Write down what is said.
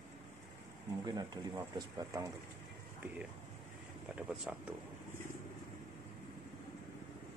Mungkin ada 15 batang lebih ya. Kita dapat satu.